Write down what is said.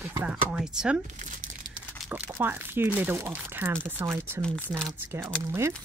With that item. Got quite a few little off-canvas items now to get on with.